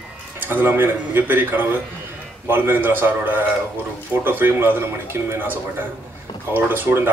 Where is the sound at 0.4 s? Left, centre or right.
Right.